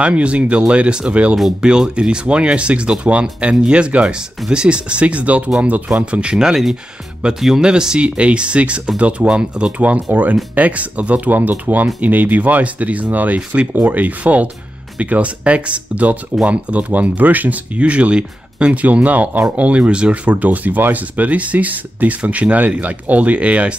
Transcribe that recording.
I'm using the latest available build. It is One UI 6.1, and yes guys, this is 6.1.1 functionality, but you'll never see a 6.1.1 or an X.1.1 in a device that is not a flip or a fold, because X.1.1 versions usually until now are only reserved for those devices. But this is this functionality, like all the AI.